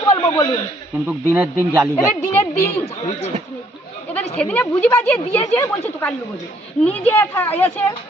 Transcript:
বলবো বলুন? কিন্তু দিনের দিন জ্বালিয়ে যাচ্ছে। এবার দিনের দিন জ্বালাচ্ছে। এবারে সেদিনে বুঝি বাজিয়ে দিয়েছে, বলছে তোকার লোক নিজে এসে।